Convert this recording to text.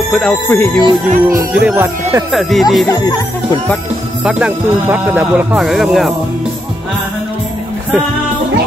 เพิ่นเอาฟรีอยู่ในวัด ดีดีดีดีคุณฟักนางตูฟักกันนะบัวละพาก็งามๆ